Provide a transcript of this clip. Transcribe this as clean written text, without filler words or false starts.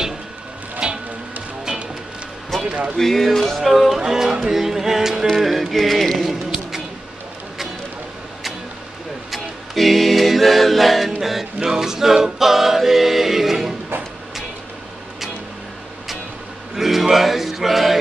We'll stroll hand in hand again in a land that knows no parting. Blue eyes cry.